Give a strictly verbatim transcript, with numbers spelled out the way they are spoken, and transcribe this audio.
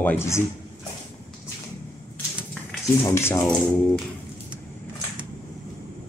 位置先。之後就。